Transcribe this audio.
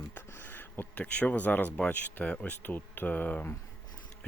От якщо ви зараз бачите ось тут.